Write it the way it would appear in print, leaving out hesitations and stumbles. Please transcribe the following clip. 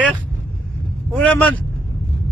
Ուրեմն։